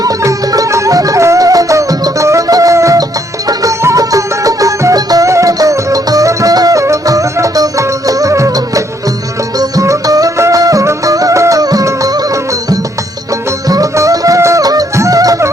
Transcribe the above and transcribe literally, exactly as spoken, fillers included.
(no speech)